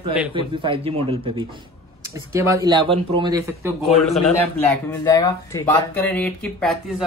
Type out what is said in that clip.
12 पे भी, 5G model पे भी। इसके बाद 11 प्रो में देख सकते हो, गोल्ड मिल जाएगा, ब्लैक में मिल जाएगा। बात करें रेट की, 35,000।